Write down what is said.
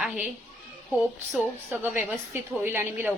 आहे. Hope so सगळं व्यवस्थित होईल आणि मी लवकर.